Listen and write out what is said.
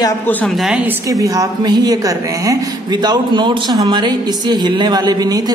आपको समझाएं, इसके बिहाफ में ही ये कर रहे हैं। विदाउट नोट्स हमारे इससे हिलने वाले भी नहीं थे।